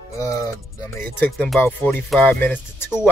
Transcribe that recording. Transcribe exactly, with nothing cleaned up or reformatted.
Uh, I mean, it took them about forty-five minutes to two